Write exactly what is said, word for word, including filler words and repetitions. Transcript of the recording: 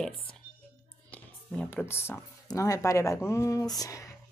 Essa, minha produção. Não repare a bagunça.